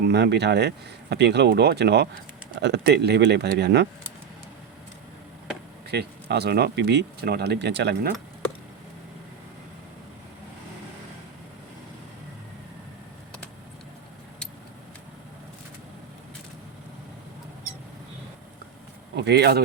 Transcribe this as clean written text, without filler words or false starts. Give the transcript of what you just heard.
မန်းပေးထားတယ်အပြင်ခလုတ်ကိုတော့ကျွန်တော်အသစ်လဲပေးလိုက်ပါတယ်ဗျာနော်။ Okay အဲဆိုတော့ပြီးပြီကျွန်တော်ဒါလေးပြန်ကြက်လိုက်မယ်နော်။ Okay အဲဆို။